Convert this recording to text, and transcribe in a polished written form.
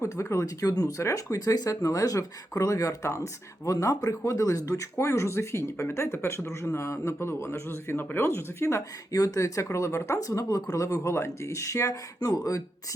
От викрали тільки одну сережку, і цей сет належав королеві Ортанс. Вона приходилась дочкою Жозефіні. Пам'ятаєте, перша дружина Наполеона, Жозефіна, Наполеон, Жозефіна. І от ця королева Ортанс, вона була королевою Голландії. І ще, ну, ці